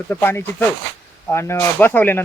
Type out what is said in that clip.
पाण्याची चव आणि बसवल्यानंतर.